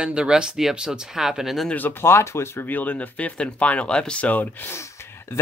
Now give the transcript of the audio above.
And the rest of the episodes happen, and then there's a plot twist revealed in the fifth and final episode.